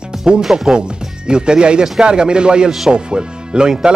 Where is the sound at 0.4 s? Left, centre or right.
Centre.